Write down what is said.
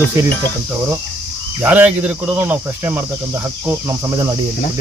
ಸೇರಿರ್ತಕ್ಕಂಥವರು ಯಾರೇ ಆಗಿದ್ರೆ ಕೂಡ ನಾವು ಪ್ರಶ್ನೆ ಮಾಡ್ತಕ್ಕಂಥ ಹಕ್ಕು ನಮ್ಮ ಸಂವಿಧಾನ ಅಡಿಯಲ್ಲಿ.